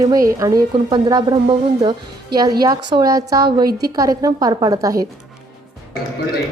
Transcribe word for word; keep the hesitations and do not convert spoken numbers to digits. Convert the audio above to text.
लिमये आणि एकूण पंधरा ब्रह्मवृंद या याग सोहळ्याचा वैदिक कार्यक्रम पार पाडत आहेत.